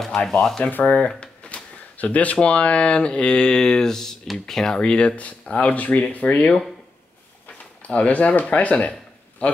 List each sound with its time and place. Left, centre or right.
0.0 s speech: centre
0.7 s speech: left
1.0 s speech: left; by 4.7 s centre
4.7 s speech: centre